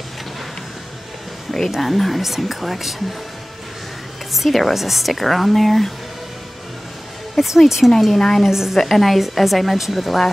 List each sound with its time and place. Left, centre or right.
1.8 s speech: centre
4.3 s speech: centre
7.3 s speech: centre
8.2 s a woman's voice: centre
8.5 s a woman's voice: centre
8.7 s speech: centre